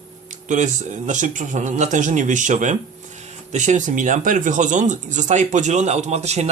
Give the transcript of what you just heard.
które jest, znaczy, przepraszam, natężenie wyjściowe, te 700 mA wychodząc zostaje podzielone automatycznie.